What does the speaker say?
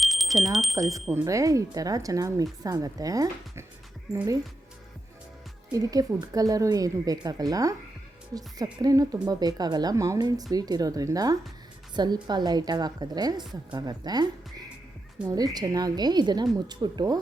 ಚೆನ್ನಾಗಿ ಕಲಿಸ್ಕೊಂಡ್ರೆ ಈ ಥರ ಚೆನ್ನಾಗಿ ಮಿಕ್ಸ್ ಆಗುತ್ತೆ ನೋಡಿ. ಇದಕ್ಕೆ ಫುಡ್ ಕಲರು ಏನು ಬೇಕಾಗಲ್ಲ, ಸಕ್ಕರೆನೂ ತುಂಬ ಬೇಕಾಗಲ್ಲ. ಮಾವಿನ ಹಣ್ಣು ಸ್ವೀಟ್ ಇರೋದ್ರಿಂದ ಸ್ವಲ್ಪ ಲೈಟಾಗಿ ಹಾಕಿದ್ರೆ ಸಾಕಾಗತ್ತೆ ನೋಡಿ. ಚೆನ್ನಾಗಿ ಇದನ್ನು ಮುಚ್ಚಿಬಿಟ್ಟು.